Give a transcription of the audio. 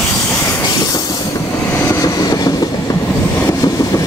(no speech)